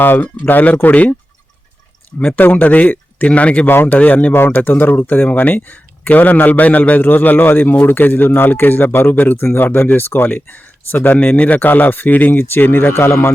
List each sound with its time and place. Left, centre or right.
0.0 s speech: left
2.1 s speech: left
3.7 s speech: left
3.9 s speech: left
12.4 s speech: left